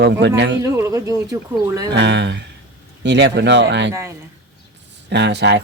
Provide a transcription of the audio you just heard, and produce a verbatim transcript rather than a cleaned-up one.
วมเพิ่นยัง มีลูกแล้วก็อยู่ชุคูเลย อ่า นี่แหละเพิ่นว่าอ่า ได้เลย อ่าสาย